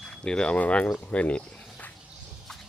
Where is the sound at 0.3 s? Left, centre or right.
Centre.